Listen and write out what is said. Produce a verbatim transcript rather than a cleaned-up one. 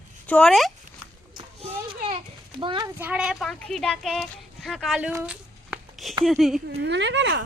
চরে। এই যে বাঁশ ঝাড়ে পাখি ডাকে হাঁকালু, মনে করো।